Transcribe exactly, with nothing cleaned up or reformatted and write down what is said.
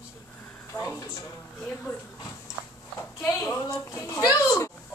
Kane. Two.